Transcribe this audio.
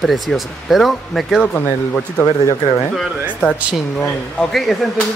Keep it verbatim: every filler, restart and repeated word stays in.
Preciosa. Pero me quedo con el bochito verde, yo creo, ¿eh? Verde, ¿eh? Está chingón. Ok, esta entonces.